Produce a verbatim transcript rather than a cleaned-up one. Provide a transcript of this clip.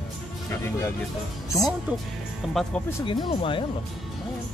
Jadi nggak gitu. Cuma untuk tempat kopi segini lumayan loh. Lumayan.